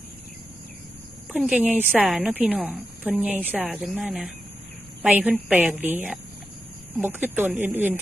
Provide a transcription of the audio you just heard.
เพิ่นจะใหญ่ช้าเนาะพี่น้อง เพิ่นใหญ่ช้าขึ้นมานะ ใบเพิ่นแปลกดีอะ บ่คือต้นอื่นๆ